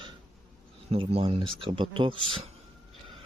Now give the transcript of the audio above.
Нормальний скабатокс.